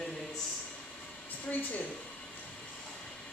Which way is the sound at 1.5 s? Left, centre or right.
Left.